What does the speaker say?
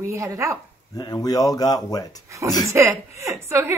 We headed out. And we all got wet. We did. So here.